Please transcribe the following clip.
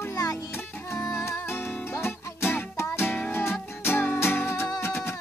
Là ý thơ, bóng anh làm tan ước mơ.